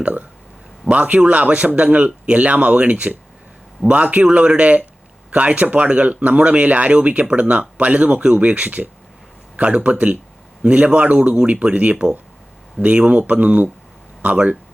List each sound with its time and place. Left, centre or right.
0.0 s speech: right